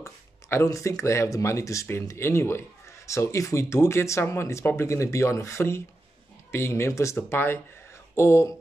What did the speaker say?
I don't think they have the money to spend anyway. So if we do get someone, it's probably going to be on a free, being Memphis Depay, or